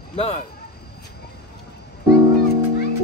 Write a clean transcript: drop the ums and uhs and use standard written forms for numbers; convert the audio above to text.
No.